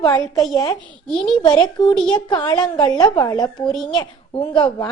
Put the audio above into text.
வாழ்க்கைய இனி வரக்கூடிய காலங்கள்ல வாழ போறீங்க. உங்க